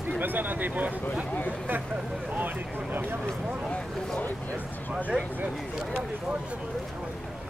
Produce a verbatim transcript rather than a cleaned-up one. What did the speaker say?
Mets ça dans tes poches.